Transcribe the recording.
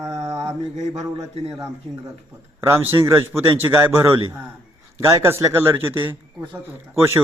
आम्ही गाई भरवला तिने रामसिंग राजपूत. रामसिंग राजपूत यांची गाय भरवली. हा. गाय कसल्या कलरची होती? कोसच होता. कोशी.